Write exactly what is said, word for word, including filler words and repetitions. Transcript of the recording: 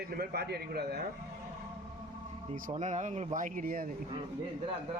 இந்த மாதிரி பாட்டி அடிக்கக்கூடாது. நீங்கள் சொன்னனால உங்களுக்கு பாய் கிடையாது. இந்திரா.